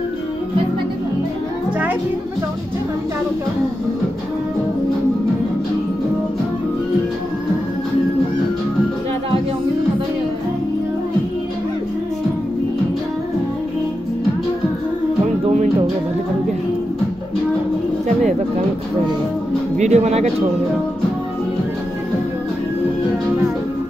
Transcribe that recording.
चाय पी मैं जाऊँ नीचे, मैं भी तैयार होके आऊँ। ज़्यादा आगे होंगे तो पता नहीं होगा। हम 2 मिनट हो गए, बंद करोगे? चले तो काम खत्म हो गया, वीडियो बना के छोड़ देना।